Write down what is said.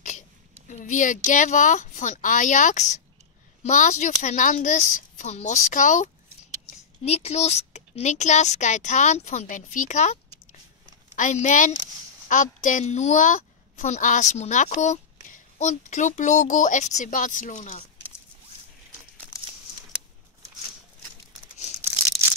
Viergever von Ajax, Marcio Fernandes von Moskau, Niklas Gaitan von Benfica, Aymen Abdennour von AS Monaco und Club-Logo FC Barcelona.